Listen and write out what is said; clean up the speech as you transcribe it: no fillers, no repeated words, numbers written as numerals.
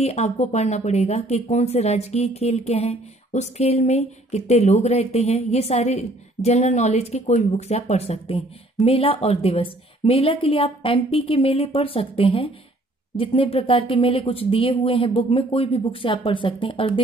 आपको पढ़ना पड़ेगा कि कौन से राजकीय खेल क्या हैं, उस खेल में कितने लोग रहते हैं, ये सारे जनरल नॉलेज के कोई भी बुक से आप पढ़ सकते हैं। मेला और दिवस, मेला के लिए आप एमपी के मेले पढ़ सकते हैं, जितने प्रकार के मेले कुछ दिए हुए हैं बुक में, कोई भी बुक से आप पढ़ सकते हैं। और।